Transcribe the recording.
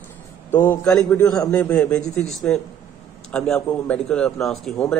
तो कल एक वीडियो हमने भेजी थी जिसमें हमने आपको मेडिकल अपना उसकी होम।